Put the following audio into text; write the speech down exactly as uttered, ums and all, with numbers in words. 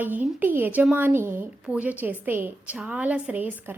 ఇంటి యజమాని పూజ చేస్తే చాలా శ్రేయస్కరం.